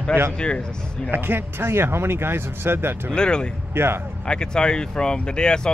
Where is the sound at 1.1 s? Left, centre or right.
Right.